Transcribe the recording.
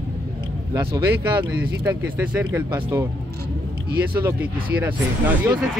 Las ovejas necesitan que esté cerca el pastor. Y eso es lo que quisiera hacer. La diócesis.